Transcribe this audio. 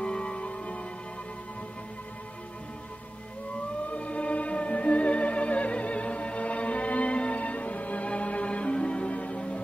(no speech)